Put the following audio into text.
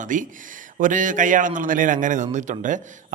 മതി. ഒരു കയ്യാളെന്നുള്ള നിലയിൽ അങ്ങനെ നിന്നിട്ടുണ്ട്.